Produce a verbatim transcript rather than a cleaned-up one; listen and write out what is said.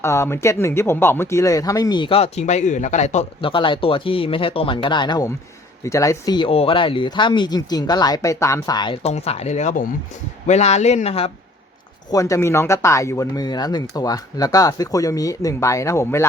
เอ่อเหมือนเกรดหนึ่งที่ผมบอกเมื่อกี้เลย ถ้าไม่มีก็ทิ้งใบอื่นแล้วก็ ride ตัวแล้วก็ ride ตัวที่ไม่ใช่ตัวมันก็ได้นะครับผม หรือจะ ride C O ก็ได้ หรือถ้ามีจริง ๆ ก็ ride ไปตามสายตรงสายได้เลยครับผม เวลาเล่นนะครับ ควรจะมีน้องกระต่ายอยู่บนมือนะหนึ่งตัว แล้วก็ซึโคโยมิหนึ่งใบนะผมเวลา